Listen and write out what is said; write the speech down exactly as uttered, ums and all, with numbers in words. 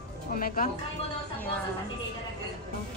Omega? Yeah.